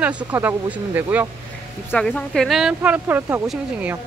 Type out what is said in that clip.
날쑥하다고 보시면 되고요. 잎사귀 상태는 파릇파릇하고 싱싱해요.